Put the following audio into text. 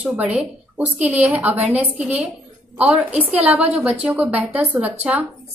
बड़े, उसके लिए है, अवेयरनेस के लिए। और इसके अलावा जो बच्चियों को बेहतर सुरक्षा,